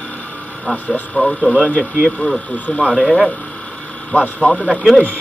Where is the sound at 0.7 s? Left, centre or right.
Left.